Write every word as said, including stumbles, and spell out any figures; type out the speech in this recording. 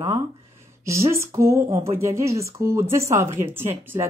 Jusqu'au, on va y aller jusqu'au dix avril. Tiens, c'est la